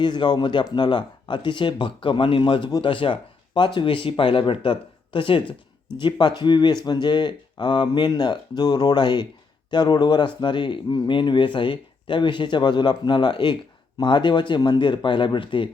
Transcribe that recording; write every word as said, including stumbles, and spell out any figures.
गावामध्ये आपणाला अतिशय भक्कम आणि मजबूत अशा पाच वेशी पाहायला भेटतात. तसेच जी पाचवी वेस म्हणजे मेन जो रोड आहे त्या रोडवर असणारी मेन वेस आहे. त्या वेशीच्या बाजूला आपणाला एक महादेवाचे मंदिर पाहायला भेटते.